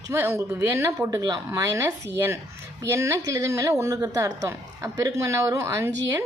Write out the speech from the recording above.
சும்மா உங்களுக்கு வேணும்னா போட்டுக்கலாம். மைனஸ் என், என்ன கீழே மேலே ஒன்று இருக்கிறது அர்த்தம். அப்போ பெருக்கும் என்ன வரும்? 5 என்.